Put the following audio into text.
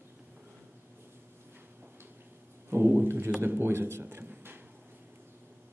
Ou 8 dias depois, etc.